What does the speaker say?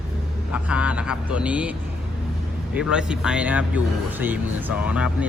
ราคานะครับตัวนี้เวฟ110i นะครับอยู่ 42,000นะครับนี่